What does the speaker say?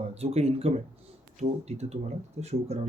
जो काही इन्कम आहे तो तिथं तुम्हाला तिथं शो करावा.